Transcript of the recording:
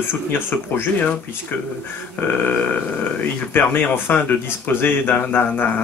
Soutenir ce projet, hein, puisque il permet enfin de disposer d'un